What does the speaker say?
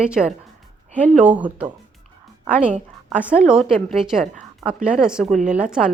Temperature हे low होतं आणि असं लो टेम्परेचर आपल्या रसगुल्ल्याला चालत.